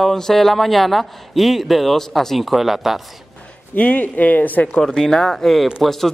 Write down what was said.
11 de la mañana y de 2 a 5 de la tarde. Y se coordina puestos.